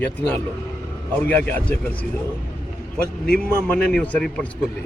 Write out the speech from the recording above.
ಯತ್ನಾಳು ಅವ್ರಿಗೆ ಯಾಕೆ ಆಚೆ ಕಳಿಸಿದ್ರು? ಫಸ್ಟ್ ನಿಮ್ಮ ಮನೆ ನೀವು ಸರಿಪಡಿಸ್ಕೊಳ್ಳಿ.